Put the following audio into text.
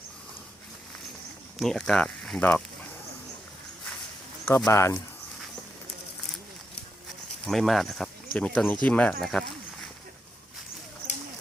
นี่อากาศดอก ก็บาน ไม่มากนะครับ จะมีต้นนี้ที่มากนะครับ